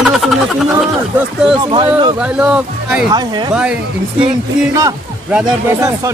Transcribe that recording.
सुनो, सुनो, सुनो, दोस्तों, सुनो, भाई लोग। भाई है। भाई, ingti, ingti. Brother, brother.